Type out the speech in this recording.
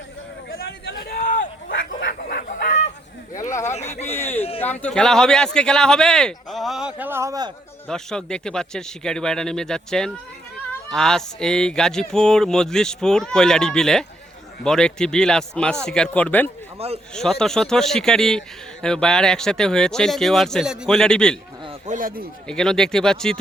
খেলা হবে আজকে, খেলা হবে। খেলা হবে। দর্শক দেখতে পাচ্ছেন শিকারি বাইরা নেমে যাচ্ছেন আজ এই গাজীপুর মজলিশপুর কৈলাডি বিলে, বড় একটি বিল, আজ মাছ শিকার করবেন। শত শত শিকারি বাইরে একসাথে হয়েছেন, কেউ আছে কৈলাডি বিল। এখানেও দেখতে পাচ্ছি।